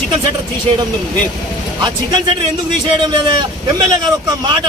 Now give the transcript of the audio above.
Chicken centre తీసేయడం లేదు. ఆ చికెన్ సెంటర్ ఎందుకు తీసేయడం లేదా? ఎమ్మెల్యే గారు ఒక్క మాట.